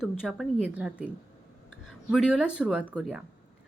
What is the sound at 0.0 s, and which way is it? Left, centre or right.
A woman's voice, centre.